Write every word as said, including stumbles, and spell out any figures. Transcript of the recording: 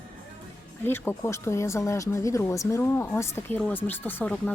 Ліжко коштує залежно від розміру. Ось такий розмір сто сорок на.